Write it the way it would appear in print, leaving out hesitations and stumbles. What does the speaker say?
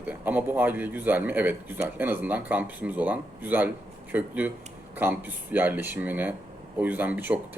Ama bu haliyle güzel mi? Evet, güzel. En azından kampüsümüz olan güzel, köklü kampüs yerleşimine, o yüzden birçok